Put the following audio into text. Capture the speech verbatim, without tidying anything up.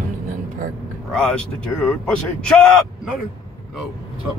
And then park. Prostitute, pussy. Shut up! No, no, no, it's not.